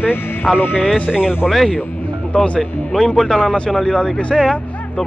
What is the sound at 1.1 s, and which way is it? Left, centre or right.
Speech, centre.